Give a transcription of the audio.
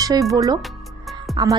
বলো। আমার।